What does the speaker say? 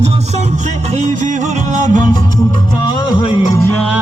বসন্তে এই বিহুৰ লগন উত্তাল হৈ যায়।